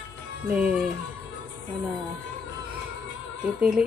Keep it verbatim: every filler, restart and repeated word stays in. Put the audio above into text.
Ni mana titili.